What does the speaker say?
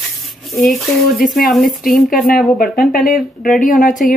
एक तो जिसमें आपने स्टीम करना है वो बर्तन पहले रेडी होना चाहिए।